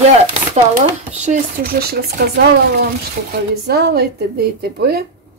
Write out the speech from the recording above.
Я встала в 6, уже ж рассказала вам, что повязала и т.д. и т.п.